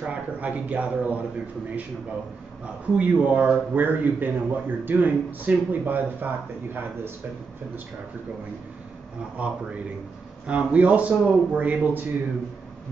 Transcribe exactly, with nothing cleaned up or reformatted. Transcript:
Tracker, I could gather a lot of information about uh, who you are, where you've been, and what you're doing simply by the fact that you had this fit- fitness tracker going, uh, operating. Um, we also were able to